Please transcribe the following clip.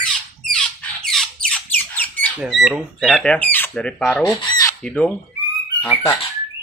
Ya, burung sehat ya, dari paruh, hidung, mata.